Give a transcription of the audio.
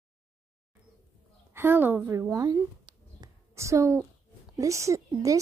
Hello everyone. So this